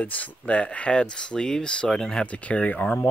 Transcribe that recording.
That had sleeves, so I didn't have to carry arm